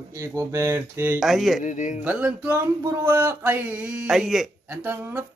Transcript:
Igu beertay. Aye. Ballantuan burwaaqay. Aye. Intaan.